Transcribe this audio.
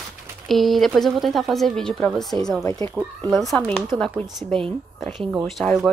E depois eu vou tentar fazer vídeo pra vocês, ó. Vai ter lançamento na Cuide-se Bem, pra quem gosta. Ah, eu gosto.